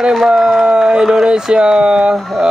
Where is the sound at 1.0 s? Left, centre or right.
Centre.